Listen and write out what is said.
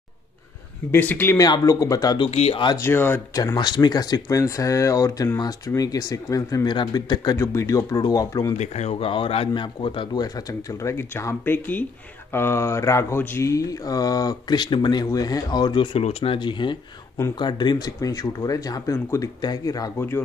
Basically मैं आप लोग को बता दूं कि आज जन्माष्टमी का सीक्वेंस है और जन्माष्टमी के सीक्वेंस में मेरा अभी तक का जो वीडियो अपलोड हुआ आप लोगों ने देखा ही होगा। और आज मैं आपको बता दूं ऐसा चंग चल रहा है कि जहाँ पे कि राघव जी कृष्ण बने हुए हैं और जो सुलोचना जी हैं उनका dream sequence shoot हो रहा है, जहाँ पे उनको दिखता है कि राघव जी और